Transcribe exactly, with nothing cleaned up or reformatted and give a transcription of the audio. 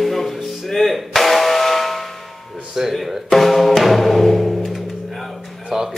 Drums are sick. The same, right? It's out, out. Talking.